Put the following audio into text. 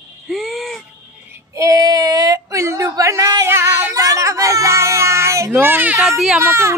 এ উল্লু বানায়া বড়া মজা আয়া। লঙ্কা দিয়ে আমাকে।